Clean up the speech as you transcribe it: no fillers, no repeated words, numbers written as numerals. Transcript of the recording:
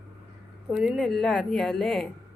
പൊന്നിനെല്ലാം അറിയാമല്ലേ?